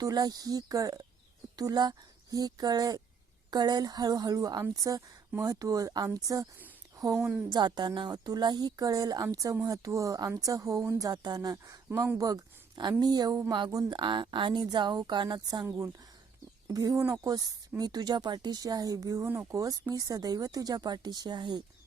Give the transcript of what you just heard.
तुला ही कळेल हळूहळू आमचं महत्त्व आमचं होऊन जाताना. तुलाही कळेल आमचं महत्त्व आमचं होऊन जाताना. मग बघ, आम्ही येऊ मागून आणि जाऊ कानात सांगून. भिवू नकोस, मी तुझ्या पाठीशी आहे. भिवू नकोस, मी सदैव तुझ्या पाठीशी आहे.